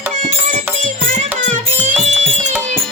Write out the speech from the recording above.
மரத்தில் மரமாவி.